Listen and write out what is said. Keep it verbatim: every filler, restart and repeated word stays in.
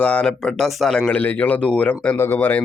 പ്രധാനപ്പെട്ട സ്ഥലങ്ങളിലേക്കുള്ള ദൂരം എന്നൊക്കെ പറയുന്നത്.